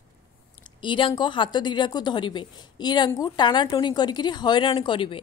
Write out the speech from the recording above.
ଇରାଙ୍କ ହାତ ଦିଟାକୁ ଧରିବେ, ଇରାଙ୍କୁ ଟାଣାଟୁଣି କରିକିରି ହଇରାଣ କରିବେ।